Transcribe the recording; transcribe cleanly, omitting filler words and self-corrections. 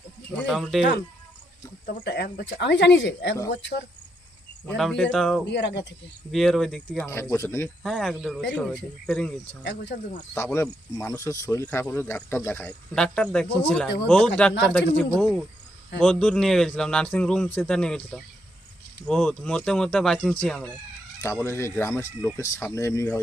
মোটামুটি। থাম। তারপরটা এক বছর আমি জানি যে এক বছর। মোটামুটি তাও বিয়ের আগে থেকে। বিয়ের ওই দিক থেকে আমার। এক বছর নাকি? হ্যাঁ, 1-1.5 বছর ওই দিকে পেরিয়ে গেছে। এক বছর 2 মাস। তা বলে মানুষের শরীর খারাপ হলে ডাক্তার দেখায়? ডাক্তার দেখিয়েছিলাম, বহুত ডাক্তার দেখিয়েছি, বহুত বহুত দূর নিয়ে গেছিলাম, নার্সিং রুম সেটা নিয়ে গেছিলাম, বহুত মরতে মরতে বাঁচিয়েছি আমরা। তা বলে যে গ্রামের লোকের সামনে এমনিভাবে।